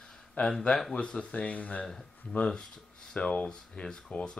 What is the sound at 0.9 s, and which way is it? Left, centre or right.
Speech, left.